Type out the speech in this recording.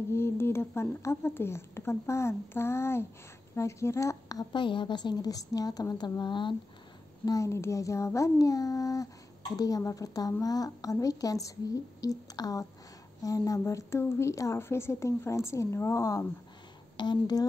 Di depan apa tuh ya? Depan pantai. Kira-kira apa ya bahasa Inggrisnya, teman-teman? Nah, ini dia jawabannya. Jadi gambar pertama, on weekends we eat out. And number two, we are visiting friends in Rome. And the